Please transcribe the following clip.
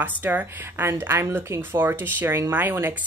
And I'm looking forward to sharing my own experience.